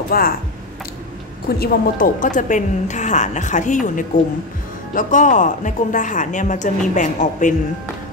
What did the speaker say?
ว่า คุณอิวาโมโตะก็จะเป็นทหารนะคะที่อยู่ในกรม แล้วก็ในกรมทหารเนี่ยมันจะมีแบ่งออกเป็น